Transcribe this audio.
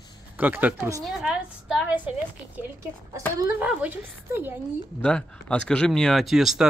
Как так просто? Мне нравятся старые советские телеки, особенно в рабочем состоянии. Да? А скажи мне, а те старые